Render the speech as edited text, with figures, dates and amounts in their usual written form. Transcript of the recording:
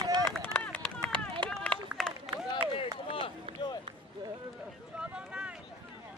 Come on, do it. 12:09.